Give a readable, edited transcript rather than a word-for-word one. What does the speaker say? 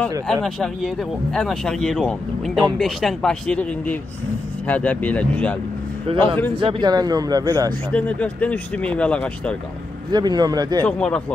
Ən aşağı yeri 10-dur. İndi 15-dən başlayırıq, indi hədə belə düzəldir. Gözələm, bizə bir dənə nömrə verərsən. 3 dənə, 4 dənə üstü meyvəli ağaclar qalır. Bizə bir nömrə de. Çox maraqlı.